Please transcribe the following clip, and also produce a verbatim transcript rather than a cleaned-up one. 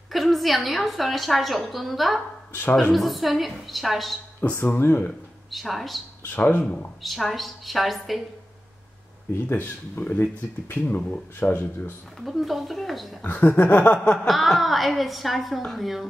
Kırmızı yanıyor, sonra şarj olduğunda kırmızı Şarj mı? Sönüyor. Şarj. Isınıyor ya. Şarj. Şarj mı o? Şarj. Şarj değil. İyi de bu elektrikli pil mi bu, şarj ediyorsun? Bunu dolduruyoruz ya. Aa evet, şarj olmuyor.